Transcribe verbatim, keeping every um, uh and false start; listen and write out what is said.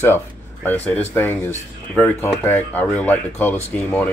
Like I said, this thing is very compact. I really like the color scheme on it.